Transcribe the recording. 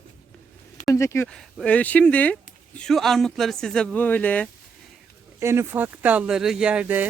Önceki şimdi şu armutları size böyle en ufak dalları yerde.